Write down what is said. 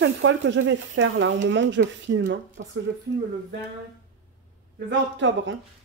Toile que je vais faire là, au moment que je filme, hein, parce que je filme le 20 octobre. Hein.